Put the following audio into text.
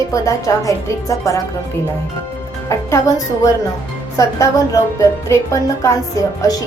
पदाच्या हॅट्रिकचा पराक्रम केला आहे. 58 सुवर्ण, 57 रौप्य, 53 कांस्य अशी.